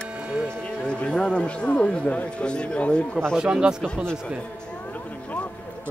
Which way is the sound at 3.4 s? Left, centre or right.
Right.